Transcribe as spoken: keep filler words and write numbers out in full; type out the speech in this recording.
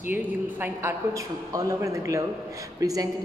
Here you will find artworks from all over the globe presented.